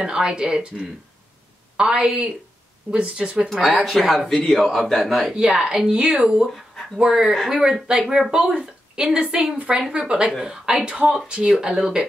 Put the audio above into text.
Than I did. I was just with my I actually have video of that night. Yeah, and you were, we were both in the same friend group, but like I talked to you a little bit.